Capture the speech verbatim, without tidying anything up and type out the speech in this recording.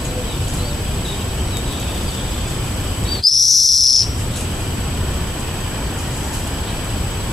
(no speech)